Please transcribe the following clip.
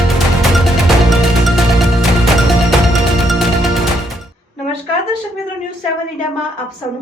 નમસ્કાર દર્શક મિત્રો, ન્યૂઝ 7 ઇન્ડિયામાં આપ સૌનું.